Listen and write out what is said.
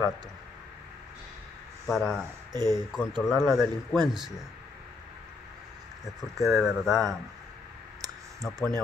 Rato para controlar la delincuencia, es porque de verdad no pone.